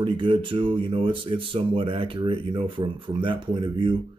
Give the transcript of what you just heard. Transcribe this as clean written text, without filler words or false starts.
Pretty good too. You know, it's somewhat accurate, you know, from that point of view.